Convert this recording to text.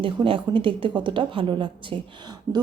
দেখুন এখনই দেখতে কতটা ভালো লাগছে।